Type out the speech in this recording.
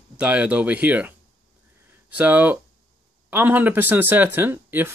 diode over here. So I'm 100% certain if